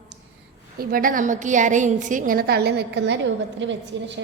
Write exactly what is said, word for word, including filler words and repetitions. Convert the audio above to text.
ഇവിടെ നമുക്ക് ഈ അര ഇഞ്ച് ഇങ്ങനെ തള്ളി നിൽക്കുന്ന രൂപത്തിൽ വെച്ചതിന് ശേഷം.